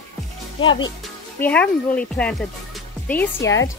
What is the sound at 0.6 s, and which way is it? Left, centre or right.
Speech, centre.